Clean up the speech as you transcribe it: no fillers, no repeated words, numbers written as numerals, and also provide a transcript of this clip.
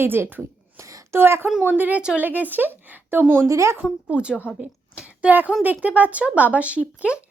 জেঠুই। তো এখন মন্দিরে চলে গেছি, তো মন্দিরে এখন পুজো হবে। তো এখন দেখতে পাচ্ছ বাবা শিবকে।